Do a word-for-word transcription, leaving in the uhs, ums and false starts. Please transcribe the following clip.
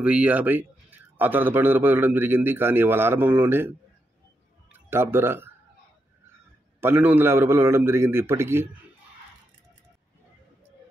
వెయ్యి యాభై, ఆ తర్వాత పన్నెండు రూపాయలు వెళ్ళడం జరిగింది. కానీ వాళ్ళ ఆరంభంలోనే టాప్ ధర పన్నెండు వందల యాభై రూపాయలు వెళ్ళడం జరిగింది. ఇప్పటికీ.